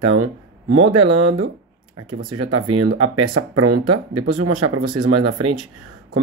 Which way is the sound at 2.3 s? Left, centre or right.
Right.